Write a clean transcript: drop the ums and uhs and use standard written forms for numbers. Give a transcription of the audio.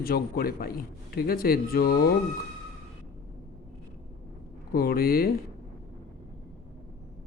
যোগ করে পাই, ঠিক আছে? যোগ করে।